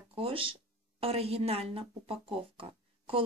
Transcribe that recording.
Також оригінальна упаковка.